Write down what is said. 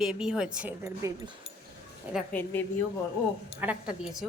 Baby হয়েছে এদের baby. দেখো এর বেবিও বড়। ও আর একটা দিয়েছে।